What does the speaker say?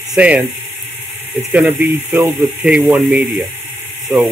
Sand, it's going to be filled with K1 media. So